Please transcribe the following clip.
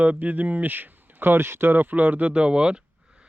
Bilinmiş. Karşı taraflarda da var.